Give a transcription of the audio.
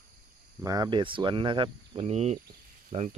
มาอัปเดตสวนนะครับ วันนี้หลัง